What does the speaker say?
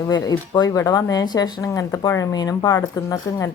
ഇപ്പോൾ ഇവിടെ വന്നതിന് ശേഷം ഇങ്ങനത്തെ പുഴമീനും പാടത്തു നിന്നൊക്കെ ഇങ്ങനത്തെ.